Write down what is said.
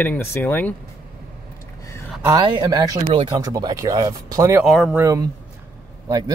Hitting the ceiling. I am actually really comfortable back here. I have plenty of arm room. Like,